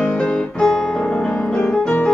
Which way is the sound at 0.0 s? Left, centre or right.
Centre.